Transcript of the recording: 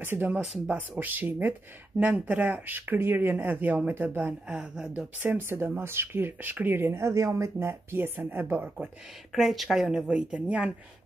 Sidomos mbas ushqimit. Nën 3, shkrirjen e dhjamit e bën edhe dobësim, sidomos shkrirjen e dhjamit në pjesën e barkut. Krejt çka jo nevojiten janë.